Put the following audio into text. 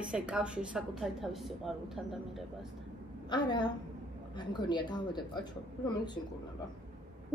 ისე კავშირი საკუთარი თავის სიყვარულთან და მიღებასთან? არა, არ მგონია დაავადება ჩვეულებრივ, რომელიც ინკურნება.